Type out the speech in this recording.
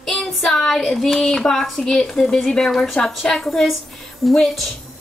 Inside the box you get the Busy Bear Workshop checklist, which